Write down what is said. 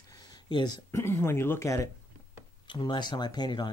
is when you look at it, from last time I painted on